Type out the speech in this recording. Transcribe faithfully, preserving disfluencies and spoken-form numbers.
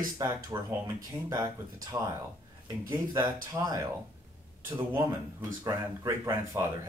Raced back to her home and came back with the tile and gave that tile to the woman whose grand great-grandfather.